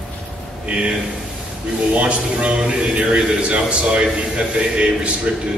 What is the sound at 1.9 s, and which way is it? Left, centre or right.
A man's voice, right.